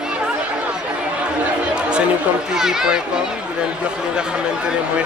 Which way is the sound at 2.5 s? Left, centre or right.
Centre.